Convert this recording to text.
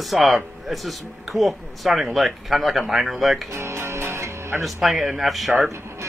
It's this cool sounding lick, kind of like a minor lick. I'm just playing it in F sharp.